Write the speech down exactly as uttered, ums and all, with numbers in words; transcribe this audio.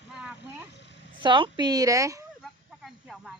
มากไหม สองปีเด้ พักกันเขียวมา